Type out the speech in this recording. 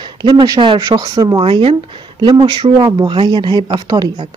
لمشاعر شخص معين، لمشروع معين هيبقى في طريقك.